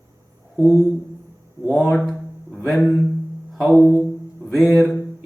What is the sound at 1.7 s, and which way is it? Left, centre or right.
Speech, centre.